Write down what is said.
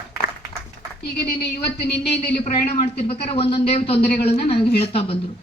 ಈಗ ನೀನು ಇವತ್ತು ನಿನ್ನೆಯಿಂದ ಇಲ್ಲಿ ಪ್ರಯಾಣ ಮಾಡ್ತಿರ್ಬೇಕಾದ್ರೆ ಒಂದೊಂದೇ ತೊಂದರೆಗಳನ್ನ ನನಗೆ ಹೇಳ್ತಾ ಬಂದರು.